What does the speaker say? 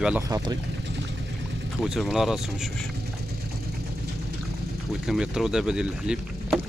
على خاطري، خويت لهم على راسهم. شوف خويت لهم يطرو دابا ديال الحليب.